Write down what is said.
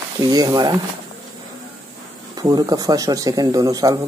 तो ये हमारा 4 का फर्स्ट और सेकंड दोनों सॉल्व हो।